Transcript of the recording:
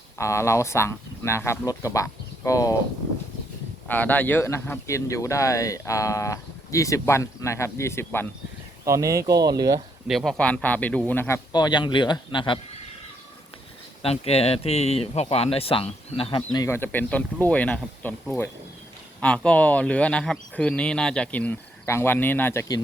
เราสั่งนะครับรถกระบะก็ได้เยอะนะครับ กินอยู่ได้20 วันนะครับ 20 วัน ตอนนี้ก็เหลือเดี๋ยวพ่อควานพาไปดูนะครับ ก็ยังเหลือนะครับ ตั้งแต่ที่พ่อควานได้สั่งนะครับ นี่ก็จะเป็นต้นกล้วยนะครับ ต้นกล้วย ก็เหลือนะครับ คืนนี้น่าจะกินกลางวันนี้น่าจะกิน